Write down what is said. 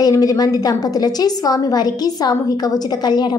8 మంది దంపతులచే స్వామివారికి సామూహిక ఉచిత కళ్యాణ.